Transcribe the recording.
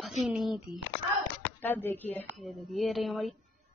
फंसी नहीं थी। गाइस देखिए, ये देखिए, ये रही हमारी।